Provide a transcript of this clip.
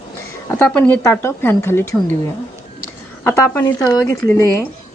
आता आपण हे ताटं फॅनखाली ठेवून देऊया. आता आपण इथं घेतलेले.